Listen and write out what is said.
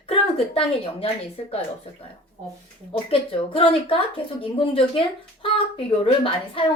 그러면 그 땅에 영양이 있을까요? 없을까요? 없어. 없겠죠. 그러니까 계속 인공적인 화학 비료를 많이 사용.